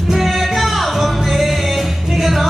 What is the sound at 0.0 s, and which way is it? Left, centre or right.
Music, centre.